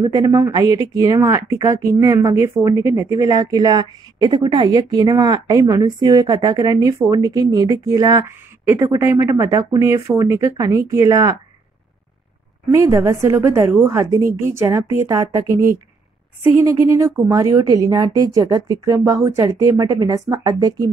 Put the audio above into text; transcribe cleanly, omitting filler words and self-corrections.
තැන මං අයියට කියනවා ටිකක් ඉන්න මගේ ෆෝන් එක නැති වෙලා කියලා. එතකොට අයියා කියනවා ඇයි මිනිස්සු ඔය කතා කරන්නේ ෆෝන් එකෙන් නේද කියලා. එතකොටයි මට මතක් වුණේ ෆෝන් එක කනේ කියලා. මේ දවස්වල ඔබ දරුවෝ 7 දෙනෙක්ගේ ජනප්‍රිය තාත්තා කෙනෙක්. සිහින ගෙනෙන කුමාරියෝ ටෙලිනාට්‍යයේ ජගත් වික්‍රමබාහු චරිතය මට වෙනස්ම අත්දැකීමක්.